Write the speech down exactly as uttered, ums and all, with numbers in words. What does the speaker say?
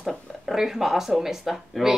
Ryhmäasumista. Joo.